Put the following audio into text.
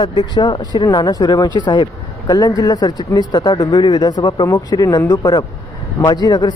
अध्यक्ष श्री नाना सूर्यवंशी साहेब, कल्याण जिल्हा सरचिटणीस तथा डोंबिवली विधानसभा प्रमुख श्री नंदू परब, माजी नगर.